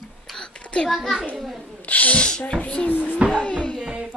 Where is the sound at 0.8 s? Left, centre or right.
Centre.